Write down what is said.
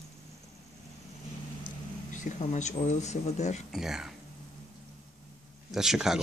You see how much oil's over there? Yeah. That's Chicago.